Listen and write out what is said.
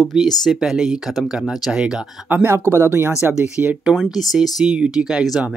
भी इससे पहले ही ख़त्म करना चाहेगा। अब मैं आपको बता दूं, यहाँ से आप देखिए 20 से CUET का एग्ज़ाम है।